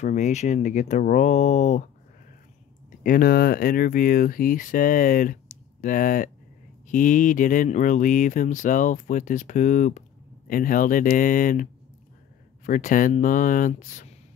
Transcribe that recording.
Transformation to get the role. In an interview, he said that he didn't relieve himself with his poop and held it in for 10 months.